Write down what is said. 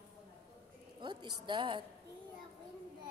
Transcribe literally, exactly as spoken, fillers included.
What is that?